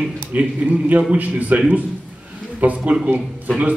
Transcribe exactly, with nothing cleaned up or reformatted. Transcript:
Необычный союз, поскольку, с одной